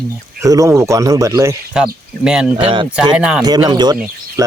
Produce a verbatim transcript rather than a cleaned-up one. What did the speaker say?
คือรวมอุปกรณ์ทั้งเบิดเลย ครับ แม่นทั้งสายน้ำ เทปน้ำหยด แล้ว